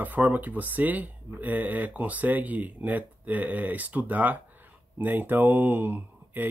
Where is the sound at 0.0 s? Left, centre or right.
Right.